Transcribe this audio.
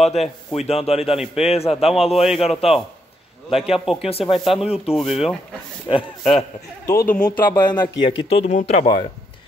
Cuidando ali da limpeza. Dá um alô aí, garotão. Daqui a pouquinho você vai estar no YouTube, viu? Todo mundo trabalhando aqui, aqui todo mundo trabalha.